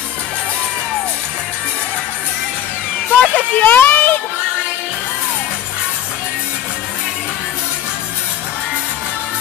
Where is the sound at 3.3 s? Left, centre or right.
Left.